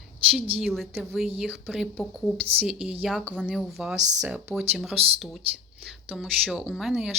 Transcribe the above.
Чи ділите ви їх при покупці і як вони у вас потім ростуть? Тому що у мене, я